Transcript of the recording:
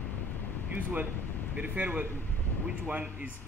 Use what, prefer which one is.